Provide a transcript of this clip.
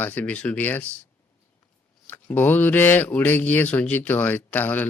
আছে ভিসুভিয়াস। বহু দূরে উড়ে গিয়ে সঞ্চিত হয়, তা হলো।